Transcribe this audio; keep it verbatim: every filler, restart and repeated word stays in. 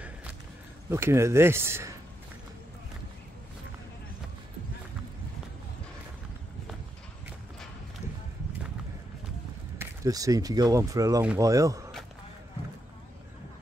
Looking at this, does seem to go on for a long while.